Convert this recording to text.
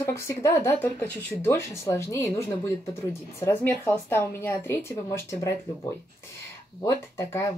Как всегда, да, только чуть-чуть дольше, сложнее, и нужно будет потрудиться. Размер холста у меня А3, вы можете брать любой. Вот такая.